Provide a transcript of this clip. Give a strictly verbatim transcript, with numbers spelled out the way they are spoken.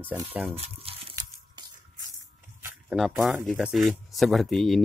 Sancang. Kenapa dikasih seperti ini?